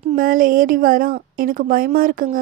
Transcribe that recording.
மேலே ஏறி வரான். எனக்கு பயமாக இருக்குங்க.